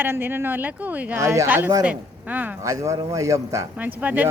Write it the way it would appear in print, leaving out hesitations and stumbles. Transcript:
తినని వాళ్ళకు ఇక ఆదివారం. ఆదివారం అయ్యి అమ్ముతా. మంచి పద్ధతి.